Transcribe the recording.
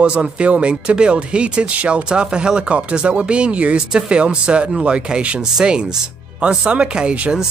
On filming to build heated shelter for helicopters that were being used to film certain location scenes. On some occasions,